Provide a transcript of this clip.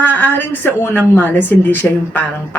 Maaaring sa unang malas hindi siya yung parang